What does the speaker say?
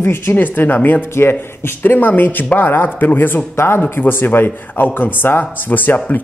Investir nesse treinamento que é extremamente barato pelo resultado que você vai alcançar, se você aplicar.